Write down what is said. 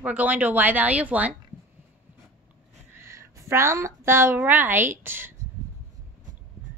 We're going to a y value of 1. From the right,